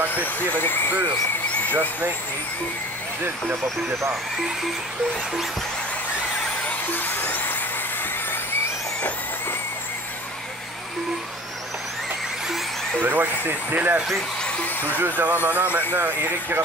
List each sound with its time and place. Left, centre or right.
0.1 s speech: left
1.5 s vehicle: left
3.6 s speech: right
7.2 s vehicle: left
13.0 s speech: right
15.0 s speech: right
15.9 s speech: right